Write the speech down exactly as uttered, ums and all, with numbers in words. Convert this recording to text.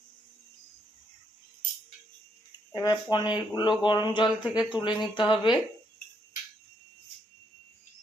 এবার পনিরগুলো গরম জল থেকে তুলে নিতে হবে।